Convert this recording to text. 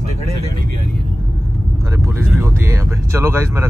खड़े हैं, गाड़ी भी आ रही है। अरे पुलिस भी होती है यहाँ पे। चलो गाइस मैं।